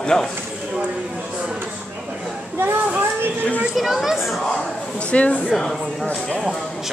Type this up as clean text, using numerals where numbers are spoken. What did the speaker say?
No. You know how hard we've been working on this? You see?